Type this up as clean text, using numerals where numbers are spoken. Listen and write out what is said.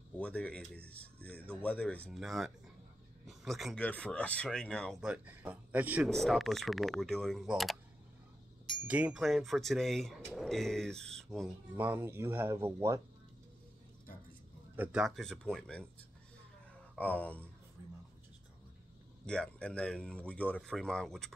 The weather is not looking good for us right now, but that shouldn't stop us from what we're doing. Well, game plan for today is, well, Mom, you have a what? Doctor's appointment. A doctor's appointment. Fremont, which is covered. Yeah, and then we go to Fremont, which